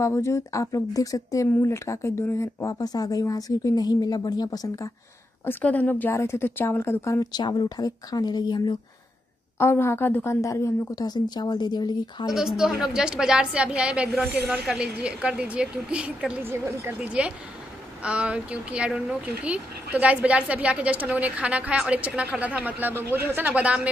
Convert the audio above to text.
बावजूद आप लोग देख सकते हैं मुँह लटका के दोनों जन वापस आ गई वहाँ से, क्योंकि नहीं मिला बढ़िया पसंद का। उसके बाद हम लोग जा रहे थे तो चावल का दुकान में चावल उठा के खाने लगी हम लोग, और वहाँ का दुकानदार भी हम लोग को थोड़ा सा चावल दे दिया, बोले कि खा लो। तो दोस्तों हम लोग जस्ट बाजार से अभी आए, बैकग्राउंड के इग्नोर कर दीजिए क्योंकि कर लीजिए बोले कर दीजिए, और क्योंकि I don't know क्योंकि। तो गाइस बाजार से अभी आके जस्ट हम लोगों ने खाना खाया और एक चकना खरीदा था, मतलब वो जो होता है ना बादाम में।